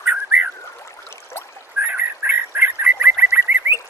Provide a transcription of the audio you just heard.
(no speech)